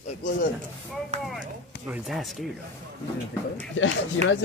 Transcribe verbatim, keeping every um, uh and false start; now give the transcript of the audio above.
Look, look, look. Bro, his dad's scared though. Yeah, you imagine.